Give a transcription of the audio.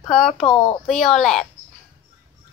Purple, violet.